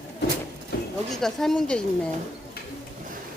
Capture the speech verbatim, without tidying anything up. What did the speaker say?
여기가 삶은 게 있네.